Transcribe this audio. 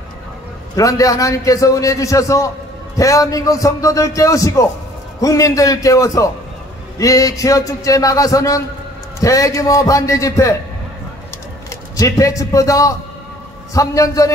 그런데 하나님께서 은혜 주셔서 대한민국 성도들 깨우시고 국민들 깨워서 이 퀴어축제 막아서는 대규모 반대 집회 측보다 3년 전에.